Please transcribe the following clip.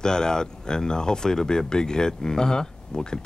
That out, and hopefully it'll be a big hit, and we'll continue.